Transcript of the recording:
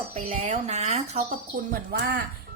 ไปแล้วนะเขากับคุณเหมือนว่า